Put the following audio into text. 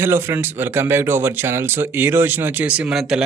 Hello friends, welcome back to our channel. So ఈ రోజున వచ్చేసి మన తెలంగాణ